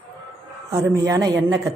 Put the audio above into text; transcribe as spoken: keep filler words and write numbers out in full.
அருமையான எண்ணெய் கத்.